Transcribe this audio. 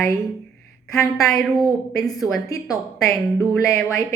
ข้างใต้รูปเป็นสวนที่ตกแต่งดูแลไว้